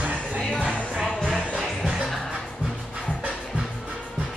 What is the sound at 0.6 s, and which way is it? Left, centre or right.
Music, left.